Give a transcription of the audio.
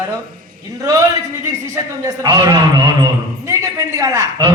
ఇన్ని రోజుల నుంచి నీ దగ్గర శిష్యత్వం చేస్తున్నా. అవునవును. నీకే పెళ్లి కాలా?